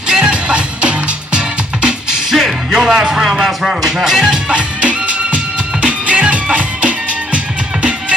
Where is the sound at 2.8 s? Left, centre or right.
Centre.